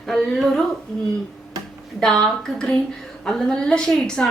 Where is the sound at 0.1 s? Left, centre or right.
Centre.